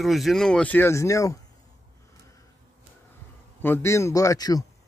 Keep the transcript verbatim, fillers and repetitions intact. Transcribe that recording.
Друзі, ну ось я зняв. Один бачу.